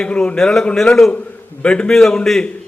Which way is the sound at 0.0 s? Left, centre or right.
Centre.